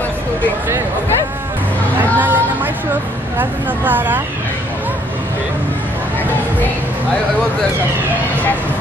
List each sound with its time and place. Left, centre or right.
2.1 s chatter: right
3.3 s speech: right